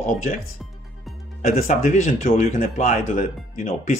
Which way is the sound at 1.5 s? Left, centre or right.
Left.